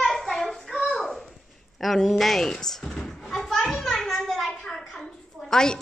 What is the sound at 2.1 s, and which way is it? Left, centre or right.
Speech, centre.